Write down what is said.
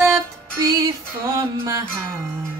Left before my heart.